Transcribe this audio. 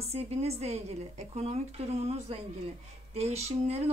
Nasibinizle ilgili, ekonomik durumunuzla ilgili değişimlerin.